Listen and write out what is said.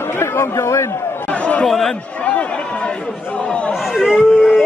It won't go in. Go on then.